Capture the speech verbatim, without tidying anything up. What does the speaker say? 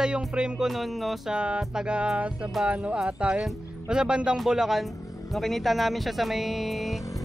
Yung frame ko noon, no, sa taga Sabano ata yun. O sa bandang Bulacan, no, kinita namin siya sa may